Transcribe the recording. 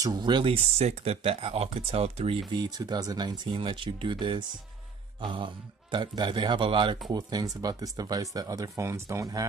It's really sick that the Alcatel 3V 2019 lets you do this. That they have a lot of cool things about this device that other phones don't have.